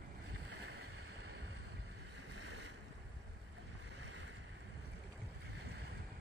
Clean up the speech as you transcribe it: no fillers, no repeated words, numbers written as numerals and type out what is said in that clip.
(no speech)